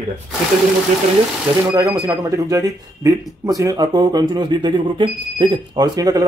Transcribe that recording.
इस तरीके से नोट प्रेस करेंगे, जैसे नोट आएगा मशीन ऑटोमेटिक रुक जाएगी, बीप मशीन आपको कंटिन्यूस बीप देगी रुक रुक के, ठीक है। और स्क्रीन का कलर।